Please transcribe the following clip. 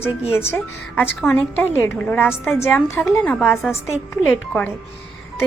গিয়েছে। আজকে অনেকটাই লেট হলো, রাস্তায় জ্যাম থাকলে না বাস আসতে একটু লেট করে। তো।